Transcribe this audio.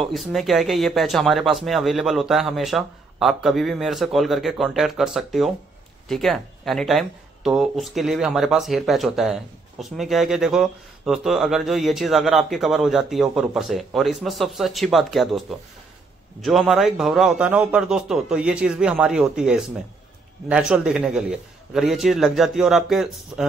तो इसमें क्या है कि ये पैच हमारे पास में अवेलेबल होता है हमेशा, आप कभी भी मेरे से कॉल करके कांटेक्ट कर सकते हो, ठीक है, एनी टाइम। तो उसके लिए भी हमारे पास हेयर पैच होता है। उसमें क्या है कि देखो दोस्तों, अगर जो ये चीज़ अगर आपकी कवर हो जाती है ऊपर ऊपर से, और इसमें सबसे अच्छी बात क्या है दोस्तों, जो हमारा एक भंवरा होता है ना ऊपर दोस्तों, तो ये चीज़ भी हमारी होती है इसमें नेचुरल दिखने के लिए। अगर ये चीज़ लग जाती है और आपके